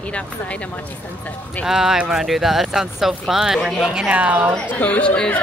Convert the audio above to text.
Eat outside and watch the sunset. Maybe. Oh, I want to do that. That sounds so fun. We're hanging out. Coach is